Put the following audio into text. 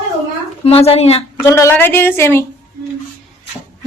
মা জানি না, জলটা লাগাই দিয়ে গেছি আমি।